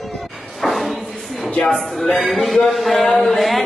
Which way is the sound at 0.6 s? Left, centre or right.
Centre.